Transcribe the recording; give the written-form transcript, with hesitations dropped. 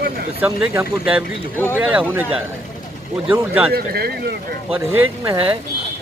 तो समझे कि हमको डायबिटीज हो गया या होने जा रहा है, वो जरूर जांच करें। परहेज में है।